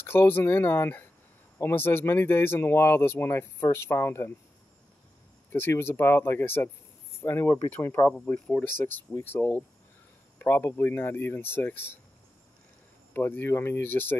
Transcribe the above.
Closing in on almost as many days in the wild as when I first found him. Because he was about, like I said, anywhere between probably 4 to 6 weeks old. Probably not even 6. But you just say